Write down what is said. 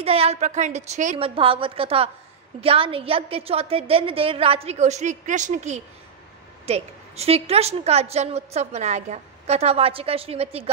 दयाल प्रखंड क्षेत्र श्रीमद् भागवत कथा ज्ञान यज्ञ के चौथे दिन देर रात्रि को श्री कृष्ण का जन्म उत्सव मनाया गया। कथावाचिका श्रीमती।